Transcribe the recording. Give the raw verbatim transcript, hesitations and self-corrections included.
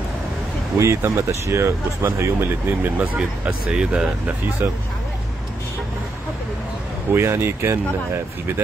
وتم تشييع جثمانها يوم الاثنين من مسجد السيدة نفيسة. ويعني كان في البداية.